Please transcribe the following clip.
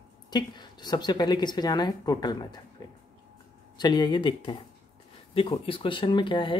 ठीक, तो सबसे पहले किस पे जाना है, टोटल मेथड पे। चलिए ये देखते हैं। देखो इस क्वेश्चन में क्या है।